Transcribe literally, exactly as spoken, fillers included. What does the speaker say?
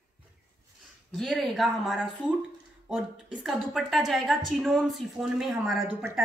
ये रहेगा हमारा सूट और इसका दुपट्टा जाएगा चिनोन सिफोन में हमारा दुपट्टा।